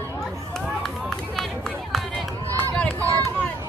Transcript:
You got it, you got it. You got it, Carr. Come on.